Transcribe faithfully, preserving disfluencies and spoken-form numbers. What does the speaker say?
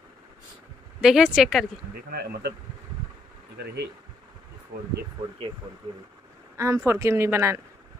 देखे चेक करके। देखना मतलब इधर ही फोर के फोर के फोर के। हम फोर के नहीं बनान।